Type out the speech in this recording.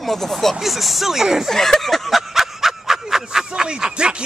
Motherfucker. He's a silly ass motherfucker. He's a silly dickhead.